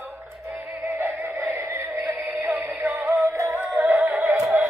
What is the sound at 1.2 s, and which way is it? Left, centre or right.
Synthetic singing, right.